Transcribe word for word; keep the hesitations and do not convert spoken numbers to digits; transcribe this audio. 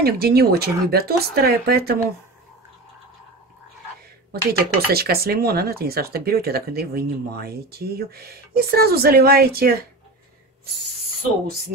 Где не очень любят острое, поэтому... Вот видите, косточка с лимона, ну это не страшно, берете так и вынимаете ее. И сразу заливаете соус.